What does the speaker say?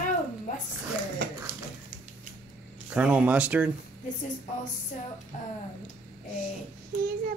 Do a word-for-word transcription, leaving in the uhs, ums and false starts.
Oh, mustard. Colonel Mustard? This is also um, a... He's a